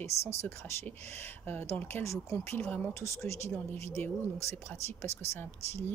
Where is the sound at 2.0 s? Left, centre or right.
Left.